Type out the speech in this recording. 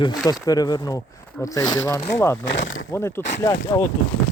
Хтось перевернув оцей диван. Ну ладно, вони тут сплять, а отут.